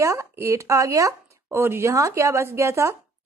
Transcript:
8 आ गया, और यहाँ क्या बच गया था?